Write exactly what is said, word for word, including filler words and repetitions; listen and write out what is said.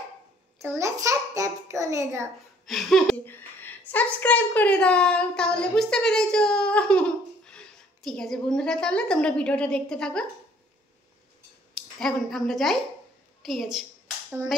তোমরা সাবস্ক্রাইব করে দাও, সাবস্ক্রাইব করে দাও, তাহলে বুঝতে পেরেছো। ঠিক আছে বন্ধুরা, তাহলে তোমরা ভিডিওটা দেখতে থাকো। এখন আমরা যাই, ঠিক আছে।